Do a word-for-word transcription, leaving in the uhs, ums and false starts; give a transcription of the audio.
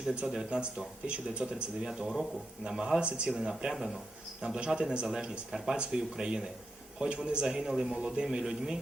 дев'ятсот дев'ятнадцятого — тисяча дев'ятсот тридцять дев'ятого року намагалися ціленапрямлено наближати незалежність Карпатської України. Хоч вони загинули молодими людьми.